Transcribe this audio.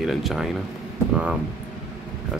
In China.